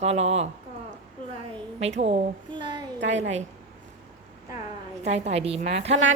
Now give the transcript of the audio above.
กลอ กอไกล ไม่โท ใกล้ ใกล้อะไร ตาย ใกล้ตายดีมาก ถ้าลาก